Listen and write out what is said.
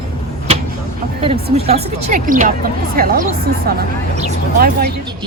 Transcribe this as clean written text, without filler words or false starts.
Aferin Simuş, nasıl bir çekim yaptın kız, helal olsun sana. Bay bay dedim.